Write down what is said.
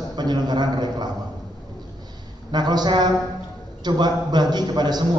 Penyelenggaraan reklame. Nah, kalau saya coba bagi kepada semua.